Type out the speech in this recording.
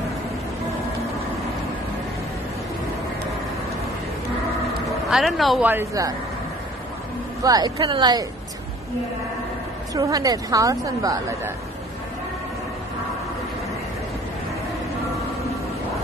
I don't know what is that, but it kind of like 200,000 baht like that.